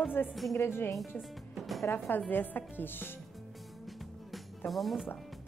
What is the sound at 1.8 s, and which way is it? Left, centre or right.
A woman's voice, left.